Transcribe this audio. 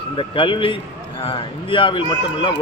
இந்த கல்வி இந்தியாவில் மட்டுமல்ல,